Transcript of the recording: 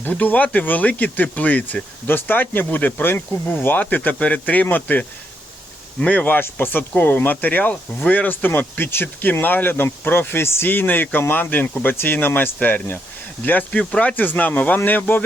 Будувати великі теплиці. Достатньо буде проінкубувати та перетримати. Ми ваш посадковий матеріал виростимо під чітким наглядом професійної команди «Інкубаційна майстерня». Для співпраці з нами вам не обов'язково.